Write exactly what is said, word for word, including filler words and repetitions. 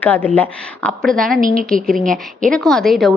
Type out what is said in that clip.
இருக்காதுல்ல, அப்படி தானே நீங்கள் கேட்குறீங்க? எனக்கும் அதே டவுட்.